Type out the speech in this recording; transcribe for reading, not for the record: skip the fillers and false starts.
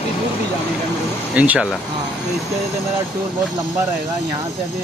दूर भी जाने का मेरे को। इंशाल्लाह। हाँ, तो इसकी वजह से मेरा टूर बहुत लंबा रहेगा। यहाँ से अभी।